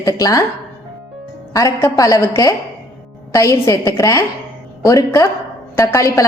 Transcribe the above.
சேர்த்துக்கலாம். அரை கப் அளவுக்கு தயிர் சேர்த்துக்கிறேன். 1 கப் தக்காளி பழம்.